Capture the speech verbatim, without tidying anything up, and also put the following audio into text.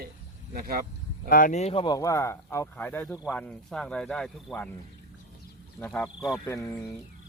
นะครับอันนี้เขาบอกว่าเอาขายได้ทุกวันสร้างรายได้ทุกวัน นะครับ ก็เป็น